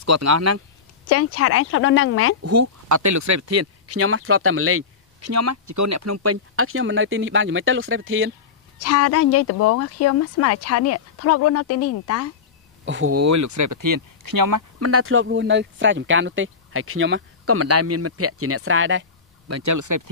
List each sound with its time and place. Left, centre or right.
0.0 s speech: right
1.0 s a woman's voice: left
2.4 s speech: right
8.7 s speech: left
12.8 s speech: right
14.8 s speech: right